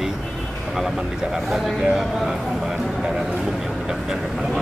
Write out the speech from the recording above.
Pengalaman di Jakarta juga pengembangan kendaraan umum yang mudah-mudahan bermanfaat.